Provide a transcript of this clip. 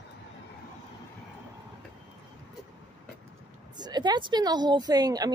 That's been the whole thing.